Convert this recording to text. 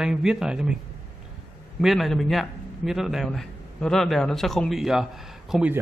Anh viết này cho mình, viết này cho mình nhá, viết rất là đều này, nó rất là đều, nó sẽ không bị.